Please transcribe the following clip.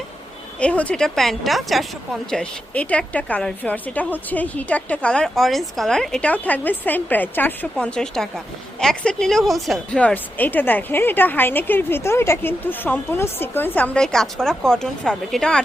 এ হচ্ছে এটা প্যান্টটা, 450। এটা একটা কালার ভিউয়ার্স, এটা হচ্ছে হিট একটা colour, orange colour, এটাও থাকবে সেম প্রাইস 450 টাকা। এক সেট নিলেও হোলসেল। ভিউয়ার্স, এটা দেখেন, এটা হাইনেকের ভিতর, এটা কিন্তু সম্পূর্ণ সিকোয়েন্স আমরা এই কাজ করা কটন ফ্যাব্রিক, এটা।